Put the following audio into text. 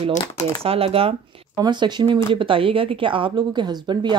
Vlog कैसा लगा। Comment section में मुझे बताइएगा कि क्या आप लोगों के हस्बैंड भी।